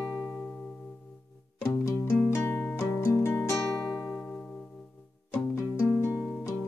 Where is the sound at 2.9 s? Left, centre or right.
Left.